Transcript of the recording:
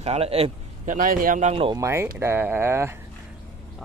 Khá là êm. Hiện nay thì em đang nổ máy để.